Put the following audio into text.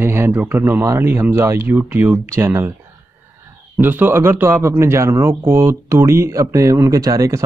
हैं doctor Noman Ali Hamza YouTube channel. दोस्तों, अगर तो आप अपने जानवरों को तूड़ी अपने उनके चारे के साथ।